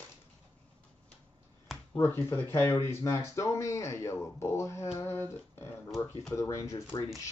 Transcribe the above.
Rookie for the Coyotes, Max Domi, a yellow bullhead. And rookie for the Rangers, Brady